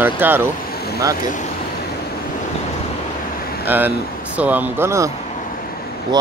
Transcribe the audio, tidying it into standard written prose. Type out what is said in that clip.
Mercado, the market. And so I'm gonna